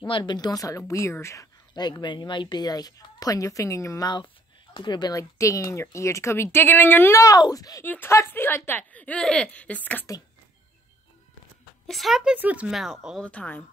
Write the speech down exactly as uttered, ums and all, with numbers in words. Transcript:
You might have been doing something weird. Like, man, you might be like putting your finger in your mouth. You could have been like digging in your ears. You could be digging in your nose. You touched me like that. Ugh, disgusting. This happens with Mel all the time.